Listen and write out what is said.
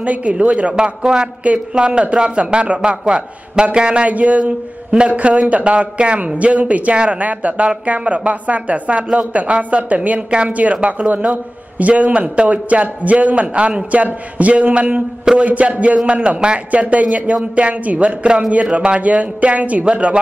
នេះគេលួចរបស់គាត់ គេប្លន់នៅទ្រព្យសម្បត្តិរបស់គាត់។ បើកាលណាយើងនឹកឃើញទៅដល់កម្ម យើងពិចារណាទៅដល់កម្មរបស់សត្វតែសត្វលោកទាំងអស់សុទ្ធតែមានកម្មជារបស់ខ្លួននោះ យើងមិនតូចចិត្ត យើងមិនអន់ចិត្ត យើងមិនព្រួយចិត្ត យើងមិនលំបាកចិត្តទេញាតិញោម ទាំងជីវិតក្រុមញាតិរបស់យើង ទាំងជីវិតរបស់